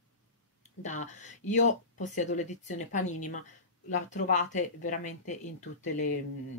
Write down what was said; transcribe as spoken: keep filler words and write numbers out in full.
Da, io possiedo l'edizione Panini, ma la trovate veramente in tutte le,